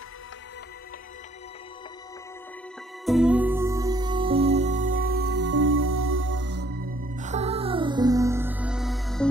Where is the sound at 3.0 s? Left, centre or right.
Centre.